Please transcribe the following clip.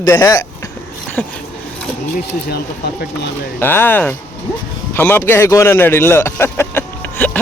English చూసి అంత perfect మాట్లాడి. హమ్ ఆప్కే హై కౌన్ అన్నాడు ఇల్లు.